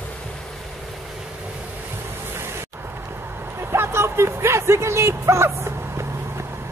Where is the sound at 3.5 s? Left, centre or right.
Right.